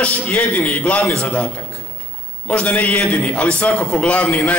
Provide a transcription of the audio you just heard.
Naš jedini i glavni zadatak, možda ne jedini, ali svakako glavni i